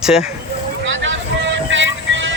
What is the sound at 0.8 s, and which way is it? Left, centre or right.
Vehicle, right.